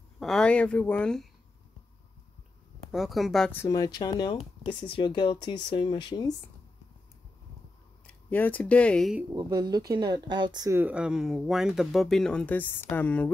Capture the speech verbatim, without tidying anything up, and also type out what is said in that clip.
Hi everyone, welcome back to my channel. This is your girl T Sewing Machines. Yeah, today we'll be looking at how to um, wind the bobbin on this um,